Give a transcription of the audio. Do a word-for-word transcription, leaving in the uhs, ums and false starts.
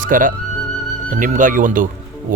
ನಮಸ್ಕಾರ. ನಿಮಗಾಗಿ ಒಂದು.